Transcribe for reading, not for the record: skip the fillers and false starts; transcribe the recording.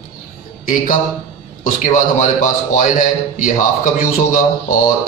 1 cup. उसके बाद हमारे पास ऑयल है, ये half cup use होगा। और